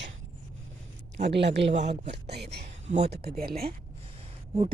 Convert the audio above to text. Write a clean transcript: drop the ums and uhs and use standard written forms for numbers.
ಅಗಲಗಲವಾಗಿ ಬರ್ತಾಯಿದೆ ಮೋದಕದ ಎಲೆ. ಊಟ.